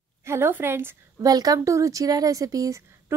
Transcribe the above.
Hello friends, welcome to Ruchira Recipes.